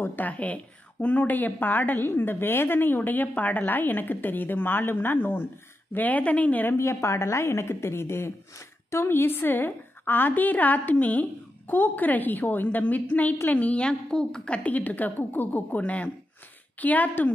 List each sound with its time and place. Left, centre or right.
0.0 s a woman's voice: left
5.9 s a woman's voice: left
6.8 s a woman's voice: left
9.0 s a woman's voice: left